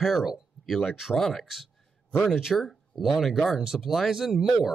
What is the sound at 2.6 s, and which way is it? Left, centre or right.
Speech, centre.